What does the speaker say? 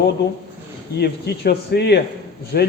Народу. І в ті часи вже.